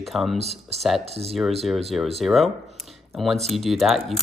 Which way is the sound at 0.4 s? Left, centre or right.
Right.